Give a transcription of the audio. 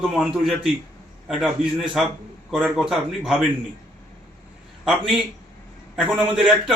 আন্তর্জাতিক একটা business hub করার কথা আপনি ভাবেননি। আপনি এখন আমাদের একটা